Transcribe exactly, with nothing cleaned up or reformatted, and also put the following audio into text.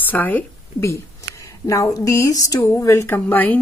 Psi B. Now these two will combine.